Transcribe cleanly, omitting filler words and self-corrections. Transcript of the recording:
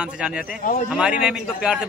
नाम से जाने जाते हैं। हमारी मैम इनको प्यार से।